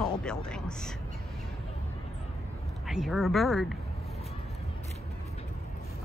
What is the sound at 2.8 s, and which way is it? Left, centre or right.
Speech, centre.